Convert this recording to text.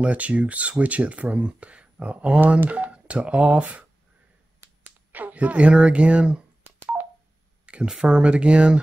Let you switch it from on to off. Hit enter again. Confirm it again.